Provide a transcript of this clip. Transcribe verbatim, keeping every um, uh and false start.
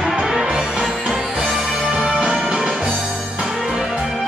(no speech)